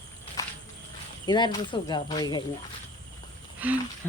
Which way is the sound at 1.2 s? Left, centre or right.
Centre.